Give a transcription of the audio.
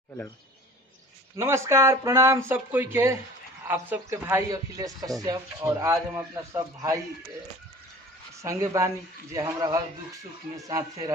नमस्कार, प्रणाम सब कोई के। आप सबके भाई अखिलेश कश्यप और आज हम अपना सब भाई संगे बानी जे हमरा हर दुख सुख में साथे।